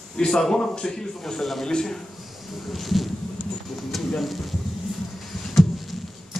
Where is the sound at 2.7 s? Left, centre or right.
Centre.